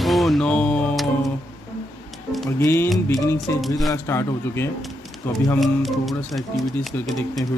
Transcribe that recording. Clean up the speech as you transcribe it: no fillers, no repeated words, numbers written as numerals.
Oh no, again beginning से फिर थोड़ा स्टार्ट हो चुके हैं। तो अभी हम थोड़ा सा एक्टिविटीज़ करके देखते हैं फिर।